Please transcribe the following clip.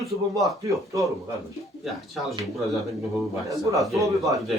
Yusuf'un vakti yok. Doğru mu kardeşim? Ya çalışıyorum. Burası zaten bir hobi bahçesi. Burası hobi bahçesi.